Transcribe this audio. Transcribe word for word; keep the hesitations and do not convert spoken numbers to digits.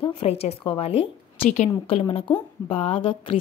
Fry చేసుకోవాలి. Chicken ముక్కలు మనకు బాగా క్రిస్పీ.